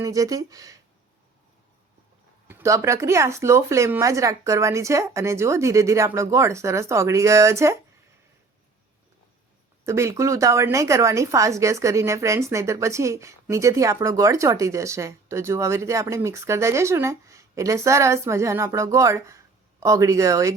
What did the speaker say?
નીચેથી. તો આ પ્રક્રિયા સ્લો ફ્લેમમાં જ કરવાની છે અને જુઓ, ધીરે ધીરે આપણો ગોળ સરસ ઓગળી ગયો છે. તો બિલકુલ ઉતાવળ નહીં કરવાની ફાસ્ટ ગેસ કરીને ફ્રેન્ડ્સ, નહીંતર પછી નીચેથી આપણો ગોળ ચોંટી જશે. તો જો, આવી રીતે આપણે મિક્સ કરતા જઈશું ને, એટલે સરસ મજાનો આપણો ગોળ ઓગળી ગયો.